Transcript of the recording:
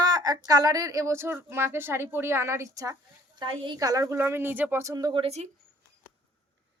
এক কালারের এবছর মাকে শাড়ি পরিয়ে আনার ইচ্ছা, তাই এই কালারগুলো আমি নিজে পছন্দ করেছি।